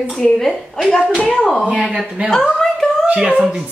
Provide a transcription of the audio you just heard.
David. Oh, you got the mail. Yeah, I got the mail. Oh my god. She got something.